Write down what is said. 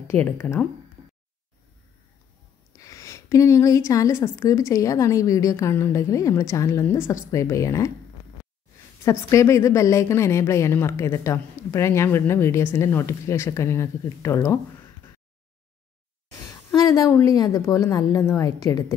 വഴറ്റിയെടുക്കണം. പിന്നെ നിങ്ങൾ ഈ ചാനൽ സബ്സ്ക്രൈബ് ചെയ്യാതാണ് ഈ വീഡിയോ കാണുന്നുണ്ടെങ്കിൽ നമ്മൾ ചാനലൊന്ന് സബ്സ്ക്രൈബ് ചെയ്യണേ. സബ്സ്ക്രൈബ് ചെയ്ത് bell icon enable ചെയ്യാനും മറക്കരുത് കേട്ടോ. അപ്പോഴേ ഞാൻ വിടുന്ന വീഡിയോസിന്റെ നോട്ടിഫിക്കേഷനൊക്കെ നിങ്ങൾക്ക് കിട്ടുള്ളൂ. അങ്ങനെ ഇതാ ഉള്ളി ഞാൻ അതുപോലെ നല്ലൊന്ന് വഴറ്റിയെടുത്തിട്ടുണ്ട്.